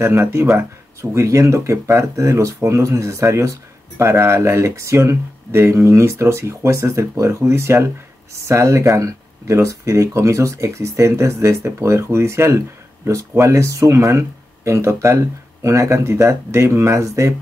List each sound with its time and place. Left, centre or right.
0.0 s speech: right